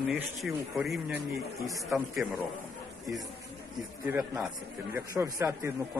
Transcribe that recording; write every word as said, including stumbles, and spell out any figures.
Нижчі у порівнянні із тамтим роком, із, із дев'ятнадцятим. Якщо взяти, ну,